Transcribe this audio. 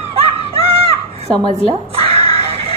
समजलं?